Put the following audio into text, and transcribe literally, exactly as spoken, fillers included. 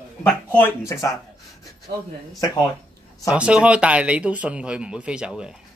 唔係開唔識閂， O K。識開。我識開，但係你都信佢唔會飛走嘅。